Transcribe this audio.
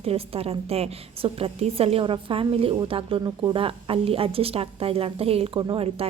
ತಿಳಿಸ್ತಾರಂತೆ. So ಪ್ರತಿ ಸಲ ಅವರ ಫ್ಯಾಮಿಲಿ ಹೋದಾಗ್ಲೂ ಕೂಡ ಅಲ್ಲಿ ಅಡ್ಜಸ್ಟ್ ಆಗ್ತಾ ಇಲ್ಲ ಅಂತ ಹೇಳ್ಕೊಂಡು ಅಳ್ತಾ.